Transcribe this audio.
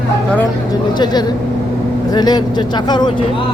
কারণ যে নিচে যে রেলের যে চাকা রয়েছে।